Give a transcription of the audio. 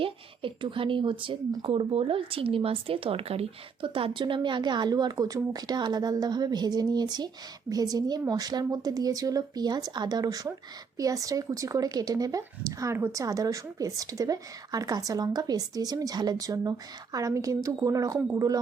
একটুখানি হচ্ছে করবো হলো চিংড়ি মাছ দিয়ে তরকারি। তো তার জন্য আমি আগে আলু আর কচুমুখিটা আলাদা আলাদাভাবে ভেজে নিয়েছি। ভেজে নিয়ে মশলার মধ্যে দিয়েছি হলো পেঁয়াজ, আদা, রসুন। পেঁয়াজটাকে কুচি করে কেটে নেবে, আর হচ্ছে আদা রসুন পেস্ট দেবে, আর কাঁচা লঙ্কা পেস্ট দিয়েছি আমি ঝালের জন্য। আর আমি কিন্তু কোনো রকম গুঁড়ো।